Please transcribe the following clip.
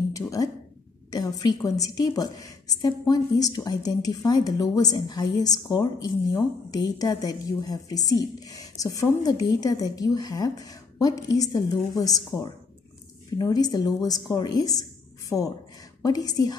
Into a frequency table. Step 1 is to identify the lowest and highest score in your data that you have received. So from the data that you have, what is the lowest score? If you notice, the lowest score is 4. What is the